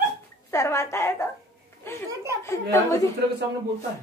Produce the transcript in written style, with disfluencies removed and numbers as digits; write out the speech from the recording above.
शर्माता है तो मुझे दूसरे के सामने बोलता है।